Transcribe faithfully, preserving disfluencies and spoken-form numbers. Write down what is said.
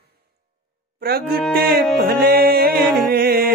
प्रगटे भले।